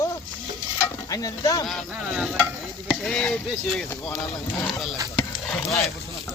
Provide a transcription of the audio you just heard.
আইনা দিতাম। এই বেশি হয়ে গেছে, কখন আর লাগবে।